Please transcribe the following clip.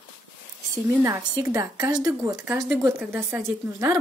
Семена всегда, каждый год, когда садить нужно.